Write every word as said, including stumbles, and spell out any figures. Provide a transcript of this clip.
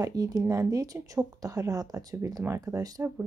İyi dinlendiği için çok daha rahat açabildim arkadaşlar.